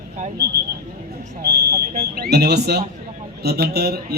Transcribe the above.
धन्यवाद सर. तदनंतर.